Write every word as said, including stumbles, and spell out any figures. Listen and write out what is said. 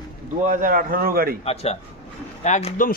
দু হাজার আঠারো গাড়ি। আচ্ছা, একদম।